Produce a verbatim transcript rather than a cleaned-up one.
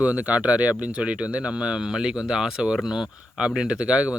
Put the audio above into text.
வந்து காட்டுறாரு அப்படின்னு சொல்லிட்டு வந்து நம்ம மல்லிக்கு வந்து ஆசை வரணும் அப்படின்றதுக்காக.